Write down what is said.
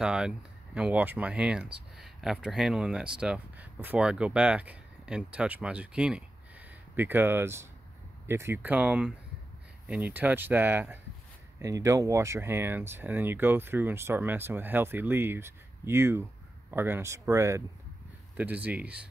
And wash my hands after handling that stuff before I go back and touch my zucchini. Because if you come and you touch that and you don't wash your hands and then you go through and start messing with healthy leaves, you are going to spread the disease.